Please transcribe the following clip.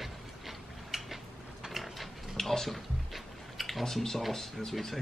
Awesome. Awesome sauce, as we say.